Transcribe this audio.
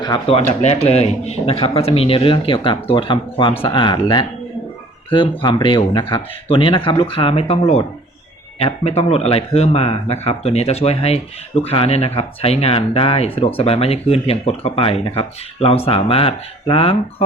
ครับตัวอันดับแรกเลยนะครับ ก็จะมีในเรื่องเกี่ยวกับตัวทำความสะอาดและ เพิ่มความเร็วนะครับ ตัวนี้นะครับลูกค้าไม่ต้องโหลด แอปไม่ต้องโหลดอะไรเพิ่มมานะครับ ตัวนี้จะช่วยให้ลูกค้าเนี่ยนะครับใช้งานได้สะดวกสบายมากยิ่งขึ้นเพียงกดเข้าไปนะครับ เราสามารถล้าง